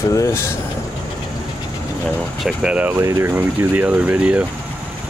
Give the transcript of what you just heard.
For this. We'll check that out later when we do the other video.